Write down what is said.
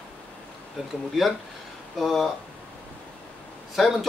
Dan kemudian saya mencoba.